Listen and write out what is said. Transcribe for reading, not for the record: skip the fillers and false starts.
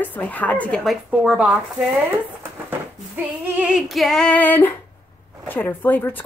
So I had to get like 4 boxes. Vegan cheddar flavored.